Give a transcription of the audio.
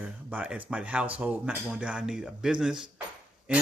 About as my household not going down. I need a business.